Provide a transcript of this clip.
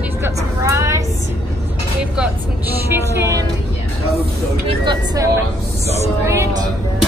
We've got some rice, we've got some chicken, we've got some squid.